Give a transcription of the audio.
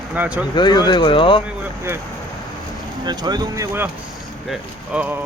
저희 동네고요. 예. 네, 저희 동네고요. 네.